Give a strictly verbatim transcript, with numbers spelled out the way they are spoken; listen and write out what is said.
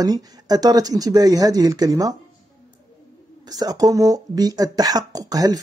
أثارت انتباهي هذه الكلمة، سأقوم بالتحقق هل.